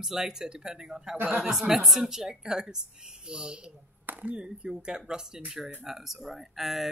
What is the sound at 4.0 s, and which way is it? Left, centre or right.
Speech, right.